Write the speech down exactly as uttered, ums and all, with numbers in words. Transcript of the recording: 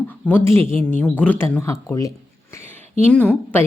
ಮೊದಲಿಗೆ ನೀವು ಗುರುತನ್ನು ಹಾಕ್ಕೊಳ್ಳಿ. ಇನ್ನು ಪರಿ.